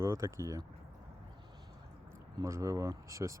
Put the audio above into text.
Так і є. Можливо, щось.